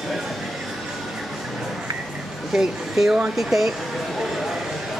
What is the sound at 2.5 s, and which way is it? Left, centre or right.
Speech, centre.